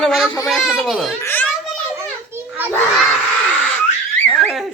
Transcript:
বলো, সবাই একসাথে বলো। হ্যাঁ।